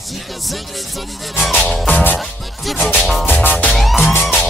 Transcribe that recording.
Chica sangre sonidera.